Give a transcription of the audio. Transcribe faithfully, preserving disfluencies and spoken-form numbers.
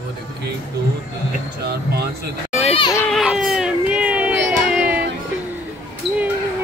एक दो तीन चार पाँच।